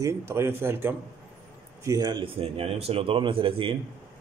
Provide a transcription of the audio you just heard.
تقريبا فيها الكم؟ فيها الاثنين. يعني مثلا لو ضربنا 30.